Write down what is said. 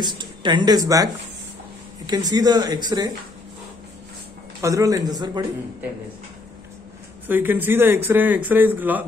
10 days back. You can see the X-ray. 10 రోజులు అయిందా sir పడి? 10 days. So you can see the X-ray. X-ray is.